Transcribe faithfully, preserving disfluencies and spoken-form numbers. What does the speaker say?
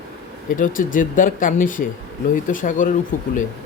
এটা হচ্ছে জেদ্দার কার্নিশে, লোহিত সাগরের উপকূলে।